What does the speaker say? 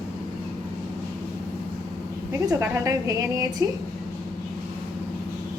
দেখেছো, কাঁঠালটা আমি ভেঙে নিয়েছি।